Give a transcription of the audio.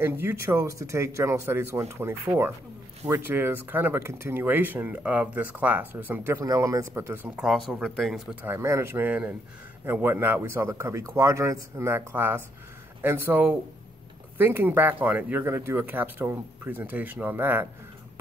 And you chose to take General Studies 124, which is kind of a continuation of this class. There's some different elements, but there's some crossover things with time management and whatnot. We saw the Covey quadrants in that class. And so thinking back on it, you're going to do a capstone presentation on that.